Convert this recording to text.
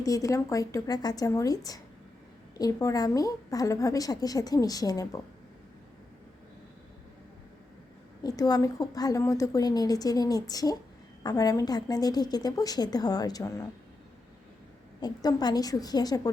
দিয়ে দিলাম কয়েক টুকরা কাঁচামরিচ। এরপর আমি ভালোভাবে শাকের সাথে মিশিয়ে নেব। এই তো আমি খুব ভালো মতো করে নেড়ে চেড়ে নিচ্ছি। আবার আমি ঢাকনা দিয়ে ঢেকে দেবো সেদ্ধ হওয়ার জন্য। একদম পানি শুকিয়ে আসা।